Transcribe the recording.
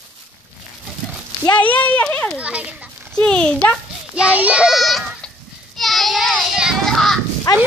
야야야 해야지. 알겠다. 시작. 야야. 야야야. 아니.